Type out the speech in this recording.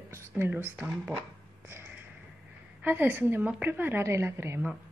nello stampo. Adesso andiamo a preparare la crema.